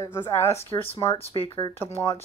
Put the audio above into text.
It says ask your smart speaker to launch